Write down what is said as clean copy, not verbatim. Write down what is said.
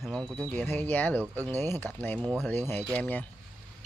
Mong cô chú anh chị thấy giá được ưng ý cặp này mua thì liên hệ cho em nha.